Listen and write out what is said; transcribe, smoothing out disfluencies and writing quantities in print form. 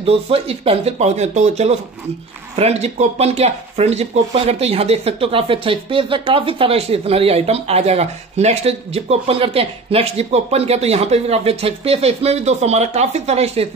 दोस्तों इस pencil pouch में। तो चलो फ्रंट जिप को ओपन किया, फ्रंट जिप को ओपन करते हैं, यहाँ देख सकते हो काफी अच्छा स्पेस है, काफी सारा स्टेशनरी आइटम आ जाएगा। नेक्स्ट जिप को ओपन करते हैं, नेक्स्ट जिप को ओपन किया तो यहाँ पे भी काफी अच्छा स्पेस है, इसमें भी दोस्तों हमारा काफी सारा।